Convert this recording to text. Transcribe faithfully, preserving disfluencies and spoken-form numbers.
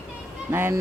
Nine.